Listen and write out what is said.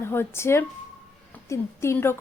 হচ্ছে তিন রকম।